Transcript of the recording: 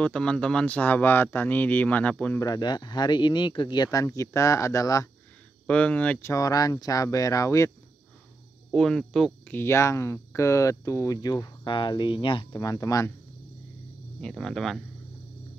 Teman-teman sahabat tani dimanapun berada, hari ini kegiatan kita adalah pengecoran cabai rawit untuk yang ketujuh kalinya teman-teman. Ini teman-teman.